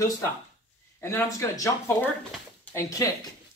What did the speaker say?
He'll stop. And then I'm just going to jump forward and kick.